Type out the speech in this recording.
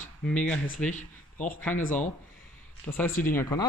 Mega hässlich, braucht keine Sau. Das heißt, die Dinger können ab.